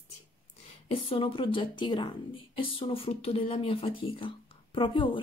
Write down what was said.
E sono progetti grandi e sono frutto della mia fatica. Proprio ora.